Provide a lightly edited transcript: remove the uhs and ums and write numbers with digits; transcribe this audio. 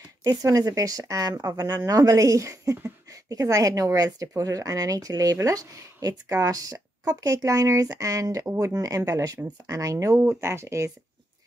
This one is a bit of an anomaly because I had nowhere else to put it and I need to label it. It's got cupcake liners and wooden embellishments, and I know that is